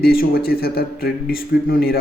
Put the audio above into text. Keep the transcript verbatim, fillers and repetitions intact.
દેશો વચ્ચે થતા ટ્રેડ ડિસ્પ્યુટનું નિરાકરણ.